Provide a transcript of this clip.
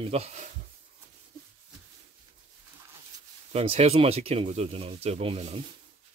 그냥 세수만 시키는 거죠. 저는 어찌 보면은.